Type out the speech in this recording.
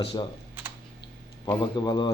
বাবাকে ভালোবাসো।